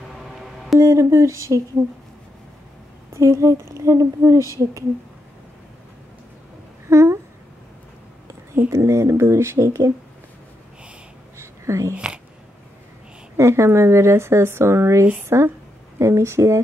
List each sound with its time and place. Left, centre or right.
0.1 s music: centre
0.7 s speech: right
3.1 s speech: right
6.9 s a sound: right
8.6 s speech: right
11.3 s a sound: right
13.4 s speech: right